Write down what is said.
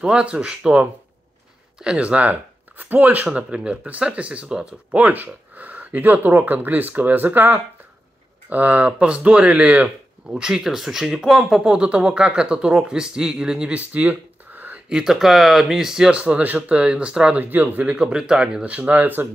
Ситуацию, что, я не знаю, в Польше, например, представьте себе ситуацию, в Польше идет урок английского языка, повздорили учитель с учеником по поводу того, как этот урок вести или не вести. И такая министерство, значит, иностранных дел Великобритании начинается.